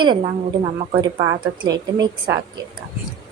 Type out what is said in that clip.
ഇതെല്ലാം കൂടി നമുക്കൊരു പാത്രത്തിലേക്ക് മിക്സ് ആക്കിയെടുക്കാം.